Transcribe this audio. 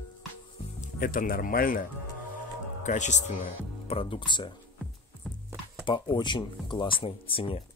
Это нормальная, качественная продукция по очень классной цене.